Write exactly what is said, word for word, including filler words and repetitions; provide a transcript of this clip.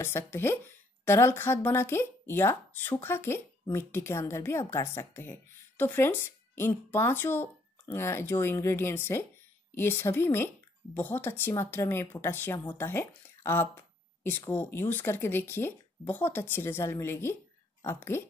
सकते हैं, तरल खाद बना के या सूखा के मिट्टी के अंदर भी आप गाड़ सकते हैं। तो फ्रेंड्स, इन पांचों जो इंग्रेडिएंट्स है ये सभी में बहुत अच्छी मात्रा में पोटेशियम होता है। आप इसको यूज़ करके देखिए, बहुत अच्छी रिजल्ट मिलेगी आपके।